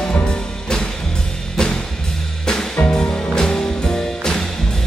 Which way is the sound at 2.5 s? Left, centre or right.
Centre.